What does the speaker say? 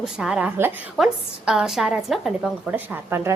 Share ஆகலை. Once share ஆச்சுன்னா கண்டிப்பாக உங்க கூட ஷேர் பண்ணுறேன்.